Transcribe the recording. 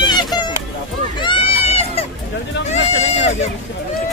जल्दी चलेंगे आगे।